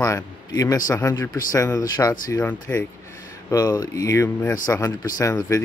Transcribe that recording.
On, you miss 100% of the shots you don't take. Well, you miss 100% of the videos.